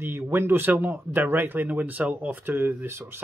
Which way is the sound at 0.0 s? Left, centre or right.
Right.